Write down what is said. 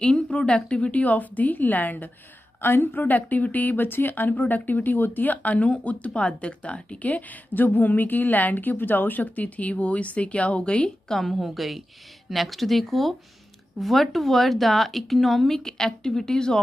Unproductivity of the land. Unproductivity बच्चे, unproductivity होती है अनुत्पादकता, ठीक है। जो भूमि की लैंड की उपजाऊ शक्ति थी वो इससे क्या हो गई, कम हो गई। नेक्स्ट देखो, what were the economic activities of